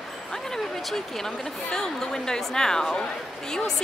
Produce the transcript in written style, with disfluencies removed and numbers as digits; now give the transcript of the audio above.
I'm going to be a bit cheeky and I'm going to film the windows now, but you will see.